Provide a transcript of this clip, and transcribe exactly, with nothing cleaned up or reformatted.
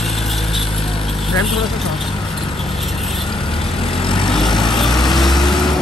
Drive थोड़ा सा साफ।